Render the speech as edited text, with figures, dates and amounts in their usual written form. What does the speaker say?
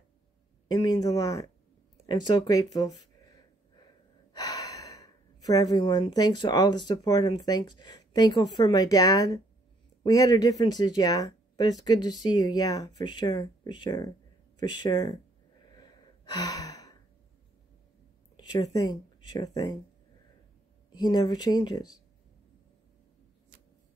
It means a lot. I'm so grateful for everyone. Thanks for all the support. I'm thankful for my dad. We had our differences, yeah, but it's good to see you. Yeah, for sure, for sure, for sure. Sure thing, sure thing. He never changes.